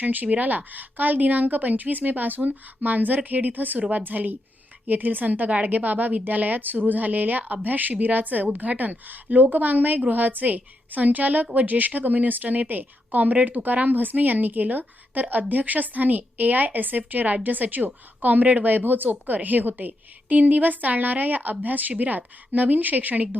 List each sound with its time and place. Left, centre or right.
0.0 s a woman's voice: right